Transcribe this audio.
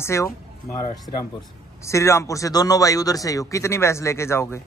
से हो? महाराष्ट्र, श्रीरामपुर से। श्री रामपुर से। दोनों भाई उधर से ही हो। कितनी भैंस लेके जाओगे?